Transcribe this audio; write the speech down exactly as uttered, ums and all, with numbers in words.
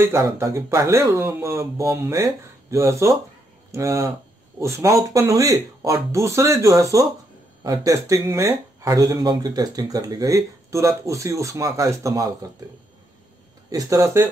कारण था कि पहले बम में जो है सो उष्मा उत्पन्न हुई और दूसरे जो है सो टेस्टिंग में हाइड्रोजन बम की टेस्टिंग कर ली गई तुरंत उसी उष्मा का इस्तेमाल करते हुए। इस तरह से।